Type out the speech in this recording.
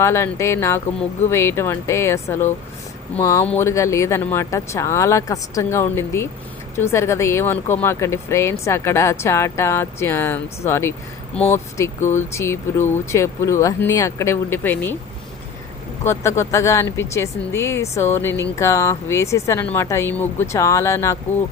చెప్పాలంటే నాకు ముగ్గు వేయటం అంటే అసలు మామూలుగా లేదనమాట, చాలా కష్టంగా ఉండింది. చూసారు కదా, ఏమనుకోమాకండి ఫ్రెండ్స్, అక్కడ చాట, sorry mop stick, చీపురు, చెప్పులు అన్నీ అక్కడే ఉండిపోయినాయి. కొత్త కొత్తగా అనిపించేసింది. సో నేను ఇంకా వేసేసానమాట ఈ ముగ్గు. చాలా నాకు.